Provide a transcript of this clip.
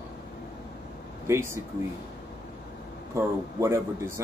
Basically, per whatever design.